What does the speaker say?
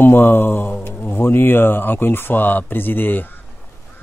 Sommes venus encore une fois présider.